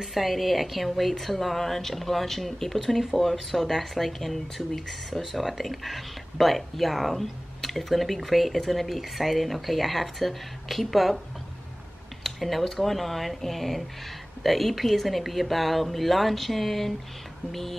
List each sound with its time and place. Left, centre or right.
0.0 s speech: centre
12.2 s speech: centre